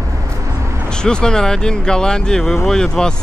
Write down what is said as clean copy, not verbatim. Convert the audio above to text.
Шлюз номер 1 Голландии выводит вас